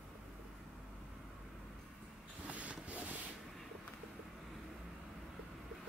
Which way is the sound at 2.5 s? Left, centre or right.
Right.